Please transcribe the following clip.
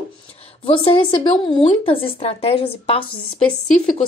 Você recebeu muitas estratégias e passos específicos.